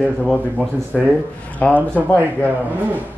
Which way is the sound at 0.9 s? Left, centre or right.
Centre.